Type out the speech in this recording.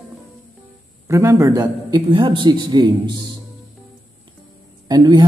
Remember that if we have 6 games and we